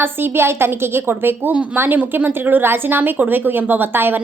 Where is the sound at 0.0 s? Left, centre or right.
Right.